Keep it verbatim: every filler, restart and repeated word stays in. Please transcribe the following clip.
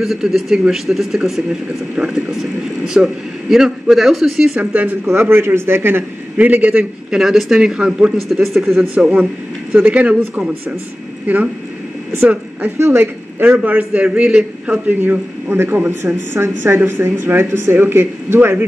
Use it to distinguish statistical significance and practical significance. So, you know, what I also see sometimes in collaborators, they're kind of really getting, kind of understanding how important statistics is and so on. So they kind of lose common sense, you know? So I feel like error bars, they're really helping you on the common sense side of things, right? To say, okay, do I really